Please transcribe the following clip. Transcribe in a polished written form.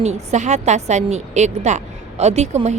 6 तासांनी एकदा अधिक.